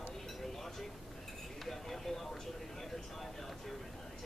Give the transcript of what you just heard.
You're launching. You've got ample opportunity, ample time now to